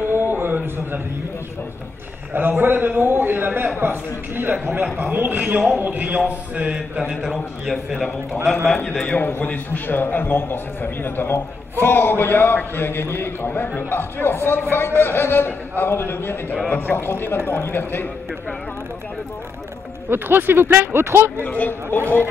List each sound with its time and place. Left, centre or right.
0.1 s a sound: right
2.3 s a man's voice: right
7.2 s a man's voice: centre
8.7 s a man's voice: left
9.2 s a man's voice: left
20.1 s speech: right
21.5 s speech: left